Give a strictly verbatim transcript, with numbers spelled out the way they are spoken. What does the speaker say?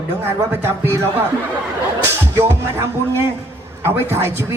เดี๋ยวงานวัดประจำปีเราก็ โยมมาทำบุญไง เอาไว้ถ่ายชีวิต